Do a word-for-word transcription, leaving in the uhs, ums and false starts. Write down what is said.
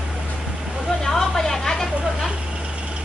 กูชวนอย่าออกไปอย่านะจะกูชวนกัน